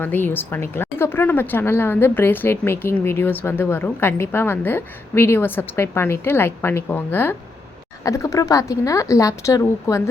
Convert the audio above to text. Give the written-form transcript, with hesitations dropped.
வந்து யூஸ் பண்ணிக்கலாம். அதுக்கப்புறம் நம்ம சேனலில் வந்து bracelet making videos வந்து வரும். கண்டிப்பாக வந்து வீடியோவை சப்ஸ்கிரைப் பண்ணிவிட்டு லைக் பண்ணிக்கோங்க. அதுக்கப்புறம் பார்த்தீங்கன்னா லாப்ஸ்டர் ஊக் வந்து